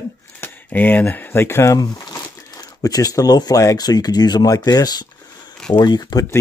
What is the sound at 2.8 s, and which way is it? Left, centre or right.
Speech, left.